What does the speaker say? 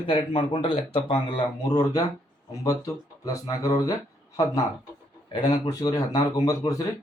Correct ಮಾಡ್ಕೊಂಡ್ರೆ ಲೆಕ್ಕ ತಪ್ಪಂಗಿಲ್ಲ. 3 ವರ್ಗ 9 ಪ್ಲಸ್ 4 ವರ್ಗ 16. ಎರಡನ್ನ ಕೂಡ್ಸಿಕೋರಿ, 16 9 ಕೂಡಿಸ್ರಿ.